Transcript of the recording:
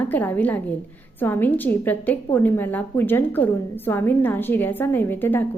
करावी लागेल. स्वामींची प्रत्येक पौर्णिमेला पूजन करून स्वामींना शिऱ्याचा नैवेद्य दाखवा.